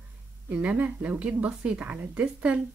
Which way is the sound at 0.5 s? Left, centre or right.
Right.